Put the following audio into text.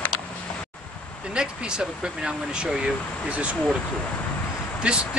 The next piece of equipment I'm going to show you is this water cooler. This